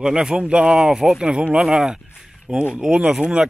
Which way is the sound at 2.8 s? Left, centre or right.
Right.